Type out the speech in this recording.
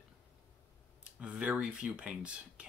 Very few paints